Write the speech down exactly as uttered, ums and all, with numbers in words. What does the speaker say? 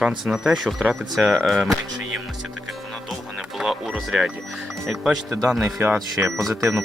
Шанси на те, що втратиться е, менше ємності, так як вона довго не була у розряді. Як бачите, даний Fiat ще позитивно.